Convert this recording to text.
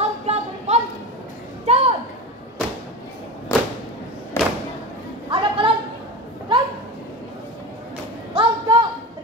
Langkah ke depan, jalan. Hadap kanan, dan langkah.